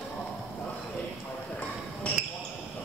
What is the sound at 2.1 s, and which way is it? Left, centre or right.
Basketball bounce, left.